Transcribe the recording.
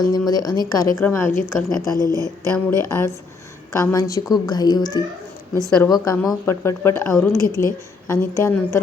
कॉलनीमध्ये अनेक कार्यक्रम आयोजित करण्यात आलेले आहेत, त्यामुळे आज कामांची खूप घाई होती. मी सर्व कामं पटपटपट आवरून घेतले आणि त्यानंतर.